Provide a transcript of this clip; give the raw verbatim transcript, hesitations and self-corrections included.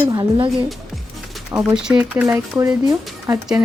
ভালো লাগে অবশ্যই একটা লাইক করে দিও আর চ্যানেল।